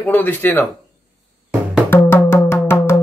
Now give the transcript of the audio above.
ಕೊಡುವುದಿಷ್ಟೇ ನಾವು.